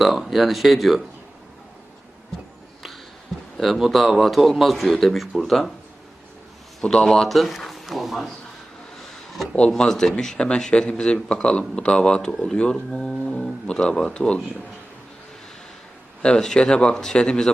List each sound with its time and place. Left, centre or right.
0.0 s speech: centre
3.6 s speech: centre
6.8 s speech: centre
7.3 s speech: centre
9.6 s speech: centre
16.2 s speech: centre